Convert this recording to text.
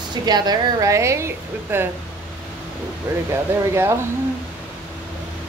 Together, right? With the, where'd it go? There we go.